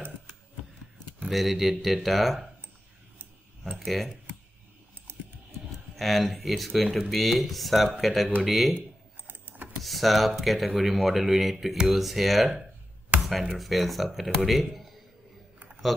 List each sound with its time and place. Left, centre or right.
1.3 s speech: centre
3.7 s typing: centre
5.1 s a sound: right
5.9 s speech: centre
9.3 s keys jangling: right
9.8 s speech: centre
13.2 s a sound: centre
13.6 s a man's voice: centre